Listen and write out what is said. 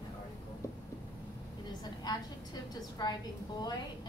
Article. It is an adjective describing boy.